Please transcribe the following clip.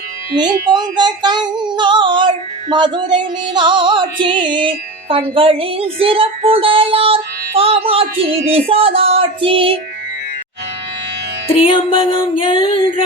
மீன் போன்ற கண்ணாள் மதுரை மீனாட்சி, கண்களில் சிறப்புடையார் காமாட்சி விசாலாட்சி. திரியம்பகம்.